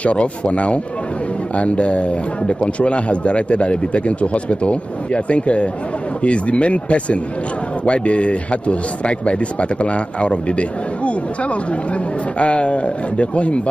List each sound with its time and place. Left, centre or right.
0.0 s speech: left